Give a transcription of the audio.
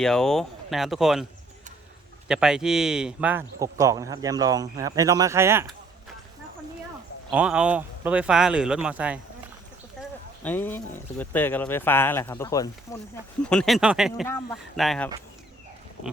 ดี๋ยวนะครับทุกคน จะไปที่บ้านกกอกนะครับยามลองนะครับไอ้ลองมาใครอะ มาคนเดียว อ๋อเอารถไฟฟ้าหรือรถมอเตอร์ไซค์ สกูตเตอร์ เอ้ยสกูตเตอร์กับรถไฟฟ้าแหละครับทุกคน หมุนเลย หมุนให้หน่อย หิวน้ำปะ ได้ครับ